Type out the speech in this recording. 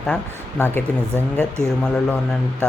నాకైతే నిజంగా తిరుమలలో ఉన్నంత.